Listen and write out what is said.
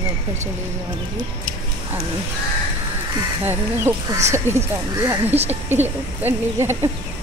मैं ऊपर चली जाऊँगी, घर में ऊपर चली जाऊँगी, हमेशा के लिए ऊपर नहीं जाना।